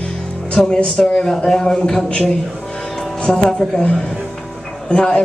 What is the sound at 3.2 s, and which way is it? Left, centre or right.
Speech, left.